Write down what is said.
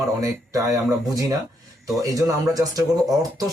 অনেকটাই আমরা বুঝি না। তো এই জন্য আমরা চেষ্টা করব অর্থ।